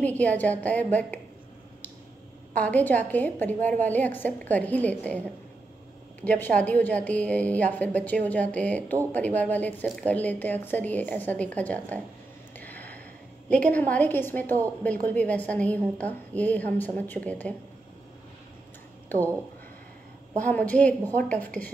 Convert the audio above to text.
भी किया जाता है, बट आगे जाके परिवार वाले एक्सेप्ट कर ही लेते हैं। जब शादी हो जाती है या फिर बच्चे हो जाते हैं तो परिवार वाले एक्सेप्ट कर लेते हैं, अक्सर ये ऐसा देखा जाता है। लेकिन हमारे केस में तो बिल्कुल भी वैसा नहीं होता, ये हम समझ चुके थे। तो वहाँ मुझे एक बहुत टफ डिसीजन।